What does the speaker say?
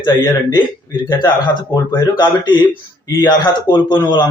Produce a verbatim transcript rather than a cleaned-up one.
అయ్యారండి. వీరికైతే అర్హత కోల్పోయారు. కాబట్టి ఈ అర్హత కోల్పోయిన వాళ్ళ.